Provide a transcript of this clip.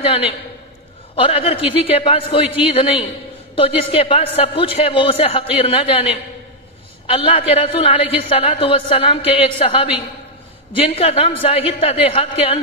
जाने, और अगर किसी के पास कोई चीज़ नहीं तो जिसके पास सब कुछ है वो उसे हकीर ना जाने। अल्लाह के रसूल अलैहिस्सलातु वस्सलाम के एक सहाबी जिनका नाम ज़ाहिद था, देहात के अंदर।